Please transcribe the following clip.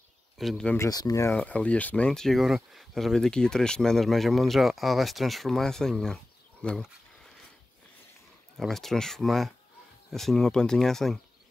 A gente vamos a semear ali as sementes e agora, estás a ver, daqui a 3 semanas mais ou menos, já ela vai se transformar assim, ó. Ela vai se transformar assim numa plantinha assim.